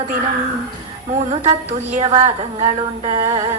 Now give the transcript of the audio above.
അതിനും മൂന്നു തത്തുല്യവാദങ്ങളുണ്ട്.